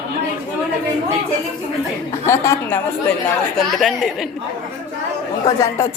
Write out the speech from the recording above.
నమస్తే నమస్తే అండి, రండి రండి. ఇంకో జంట.